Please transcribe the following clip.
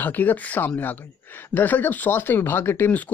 हकीकत सामने आ गई। दरअसल जब स्वास्थ्य विभाग की टीम स्कूल।